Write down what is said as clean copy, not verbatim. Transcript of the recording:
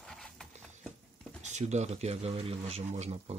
Сюда, как я говорил, уже можно положить.